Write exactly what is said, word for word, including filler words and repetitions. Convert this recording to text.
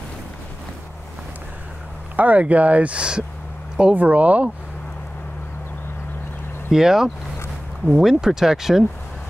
All right, guys, overall, yeah, wind protection.